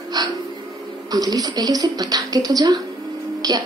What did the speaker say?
कूदने से पहले उसे बता के तो जा। क्या?